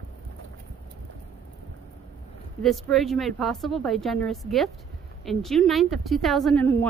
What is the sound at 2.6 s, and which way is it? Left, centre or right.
Speech, centre.